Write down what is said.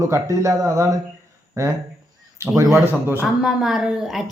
കട്ടിയില്ലാതെ അതാണ്. അപ്പോൾ ഒരുപാട് സന്തോഷം. അമ്മമാർ.